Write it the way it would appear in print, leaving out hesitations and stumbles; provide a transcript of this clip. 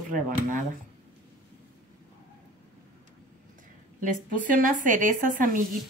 Rebanada. Les puse unas cerezas, amiguitos.